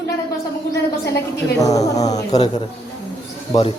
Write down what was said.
गुंडाळत बसा, मग गुंडाळत बसायला किती वेळ होतो? हां, खरं खरं, बारीक.